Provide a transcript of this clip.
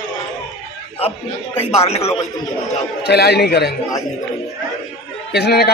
अब कहीं बाहर निकलो, कहीं तुम जाओ। अच्छा, इलाज नहीं करेंगे। आज नहीं करेंगे। किसने?